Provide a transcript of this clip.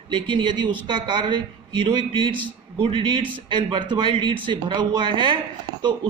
लेकिन यदि उसका कार्य heroic deeds, good deeds and worthwhile deeds से भरा हुआ है तो।